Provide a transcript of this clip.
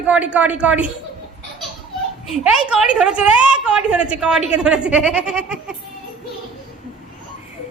কবাডি কবাডি কবাডি, এই কবাডি ধরেছে রে, কবাডি ধরেছে, কবাডিকে ধরেছে।